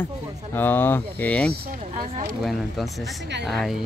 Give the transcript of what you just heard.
Oh, qué bien. Bueno, entonces ahí.